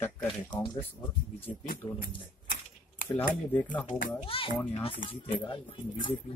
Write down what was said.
टक्कर है कांग्रेस और बीजेपी दोनों में। फिलहाल ये देखना होगा कि कौन यहाँ से जीतेगा, लेकिन बीजेपी।